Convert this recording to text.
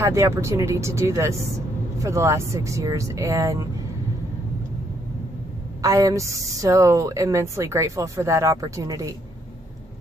Had the opportunity to do this for the last 6 years, and I am so immensely grateful for that opportunity.